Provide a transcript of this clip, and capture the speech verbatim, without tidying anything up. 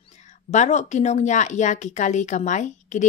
Baro kinongnya ya ki kali kamai.